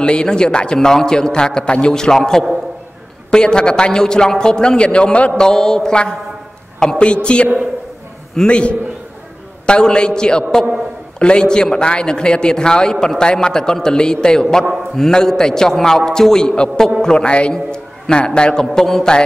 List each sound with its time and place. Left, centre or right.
0.0 s a man's voice: centre
5.4 s a man's voice: centre
8.5 s a man's voice: left; by 19.1 s centre